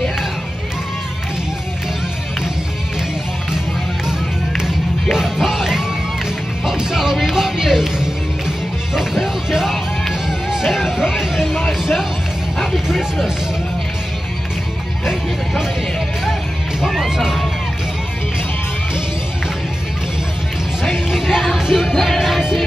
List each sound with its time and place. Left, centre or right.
5.1 s music: centre
16.8 s music: centre
21.1 s music: centre
21.9 s music: centre